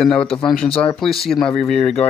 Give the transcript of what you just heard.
To know what the functions are, please see my review regarding.